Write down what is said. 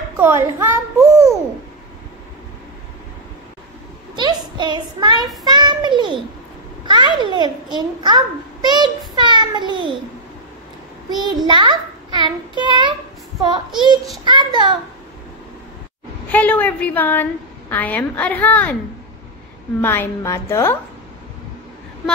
Call her Boo. This is my family. I live in a big family. We love and care for each other. Hello everyone, I am Arhan. My mother,